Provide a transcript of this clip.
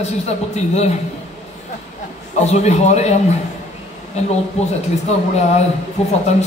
Jeg syns det er på tide. Altså, vi har en låt på settlista hvor det er forfatteren.